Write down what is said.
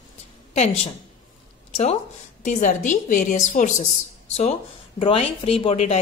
Tension. So these are the various forces. So drawing free body